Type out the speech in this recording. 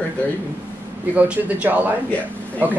Right there, you can. You go to the jawline? Yeah. Okay.